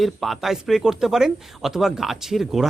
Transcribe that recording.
পাতা স্প্রে করতে পারেন অথবা গাছের গোড়া।